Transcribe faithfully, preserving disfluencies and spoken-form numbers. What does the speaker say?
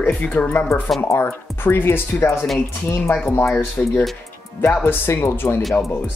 If you can remember from our previous two thousand eighteen Michael Myers figure, that was single jointed elbows.